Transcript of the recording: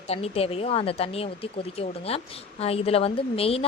தண்ணி தேவையோ அந்த தண்ணியை ஊற்றி கொதிக்க விடுங்க. இதில் வந்து மெயினாக.